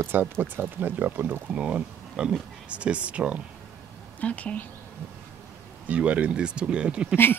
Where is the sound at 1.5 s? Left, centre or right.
Centre.